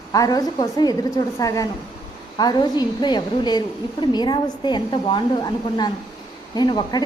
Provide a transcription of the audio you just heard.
ఆ రోజు కోసం ఎదురు చూడసాగాను. ఆ రోజు ఇంట్లో ఎవరూ లేరు. ఇప్పుడు మీరా వస్తే ఎంత బాగుండు అనుకున్నాను. నేను ఒక్కడి.